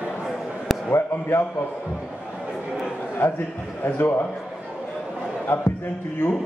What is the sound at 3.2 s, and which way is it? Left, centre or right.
A man's voice, left.